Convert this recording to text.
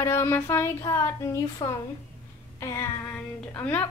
But I finally got a new phone, and I'm not